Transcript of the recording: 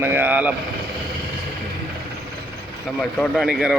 நம்ம சோட்டானிக்கரை.